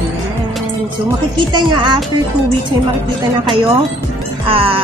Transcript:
Ayan. So, makikita nyo after 2 weeks, may makikita na kayo.